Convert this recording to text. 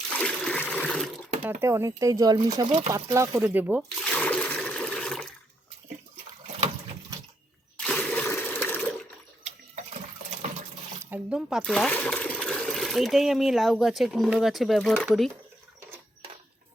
তাতে অনেকটাই জল মিশাবো, পাতলা করে দেব। একদম পাতলা। এইটাই আমি লাউ গাছে, কুমড়ো গাছে ব্যবহার করি।